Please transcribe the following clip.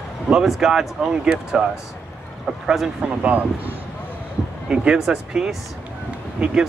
Love is God's own gift to us, a present from above. He gives us peace. He gives